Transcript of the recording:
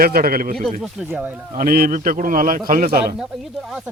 याच झाडाखाली बसले होते. इथंच बसलो जेवायला. आणि बिबट्या कुठून आला? खालनच आला? इथून असं.